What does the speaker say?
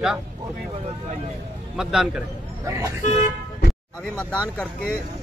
का मतदान करें। अभी मतदान करके।